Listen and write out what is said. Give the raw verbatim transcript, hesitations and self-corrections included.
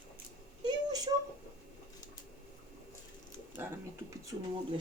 І усе. Зараз ми тут підсунемо ближче.